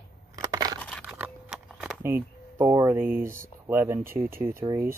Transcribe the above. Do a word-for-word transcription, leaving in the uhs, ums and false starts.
Need four of these eleven two two threes.